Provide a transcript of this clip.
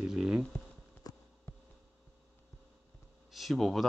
1이 15보다.